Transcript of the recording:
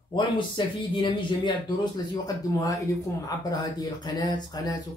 والمستفيدين من جميع الدروس التي يقدمها إليكم عبر هذه القناة، قناتكم.